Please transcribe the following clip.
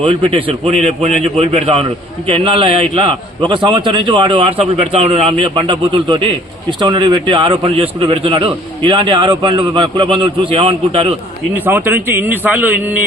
వదిలిపెట్టేశారు. పోనీలే పోనీ అని చెప్పి వదిలిపెడతా ఉన్నాడు. ఇంకా ఎన్నాళ్ళు ఇట్లా ఒక సంవత్సరం నుంచి వాడు వాట్సాప్లు పెడతా ఉన్నాడు. నా మీద బండ బూతులతోటి ఇష్టం ఉన్నట్టు పెట్టి ఆరోపణలు చేసుకుంటూ పెడుతున్నాడు. ఇలాంటి ఆరోపణలు మన కుల బంధువులు చూసి ఏమనుకుంటారు? ఇన్ని సంవత్సరం నుంచి ఇన్నిసార్లు ఇన్ని